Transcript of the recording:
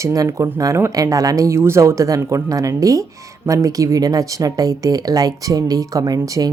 అనుకుంటున్నాను అండ్ అలానే యూజ్ అవుతుంది అనుకుంటున్నానండి. మరి మీకు ఈ వీడియో నచ్చినట్టయితే లైక్ చేయండి, కామెంట్ చేయండి.